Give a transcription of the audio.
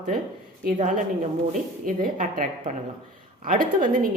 இதால் நீங்கள் மூடி இது அட்ராக்ட் பண்ணலாம். அடுத்து வந்து நீங்கள்